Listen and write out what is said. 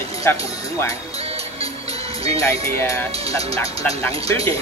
Chúng ta cùng thưởng ngoạn. Viên này thì lành lặn xíu gì.